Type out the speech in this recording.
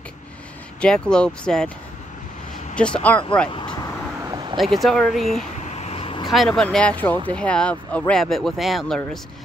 Jackalopes that just aren't right. Like, it's already kind of unnatural to have a rabbit with antlers.